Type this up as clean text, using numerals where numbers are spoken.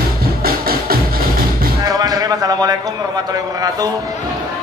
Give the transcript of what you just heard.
Bismillahirrahmanirrahim. Assalamualaikum warahmatullahi wabarakatuh.